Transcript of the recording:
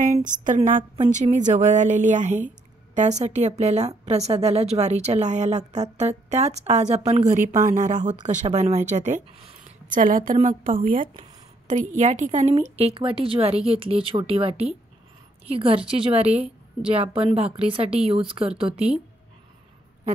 Friends, तर नागपंचमी जवळ आलेली आहे, त्यासाठी आपल्याला प्रसादाला ज्वारीच्या लाह्या लागतात, तर त्याच आज आपण घरी पाहणार आहोत कशा बनवायच्या ते. चला तर मग पाहूयात. तर या ठिकाणी मी एक वाटी ज्वारी घेतली आहे, छोटी वाटी. ही घरची ज्वारी आहे जे आपण भाकरीसाठी यूज करतो ती.